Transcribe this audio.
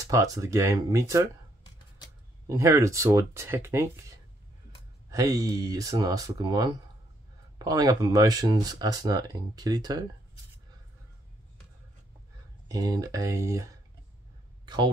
Parts of the game, Mito. Inherited Sword Technique. Hey, it's a nice looking one. Piling Up Emotions, Asuna and Kirito. And a Cold